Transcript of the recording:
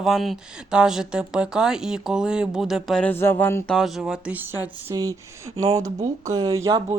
Завантажити ПК, і коли буде перезавантажуватися цей ноутбук, я буду.